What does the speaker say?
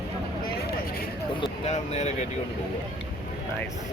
കൊണ്ട് ഞാൻ നേരെ കയറ്റിക്കൊണ്ട് പോവുക. നൈസ്.